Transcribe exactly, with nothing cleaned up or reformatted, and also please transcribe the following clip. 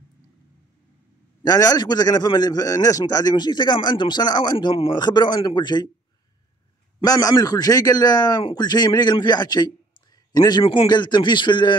يعني علاش قلت لك أنا فما ناس نتاع diagnostic تلقاهم عندهم صنعه وعندهم خبره وعندهم كل شيء، ما عمل كل شيء، قال كل شيء مريقل، ما فيه حتى شيء. ينجم يكون قال التنفيس في.